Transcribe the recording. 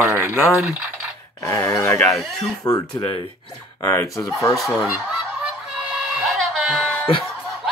None, and I got a twofer today. Alright, so the first one.